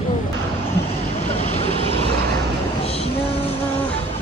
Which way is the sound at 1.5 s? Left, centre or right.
Left.